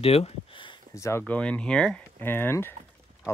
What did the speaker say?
Do is I'll go in here and I'll